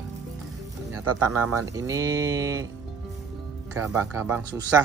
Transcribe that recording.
Ternyata tanaman ini gampang-gampang susah.